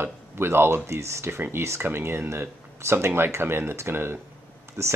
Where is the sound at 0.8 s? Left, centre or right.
Right.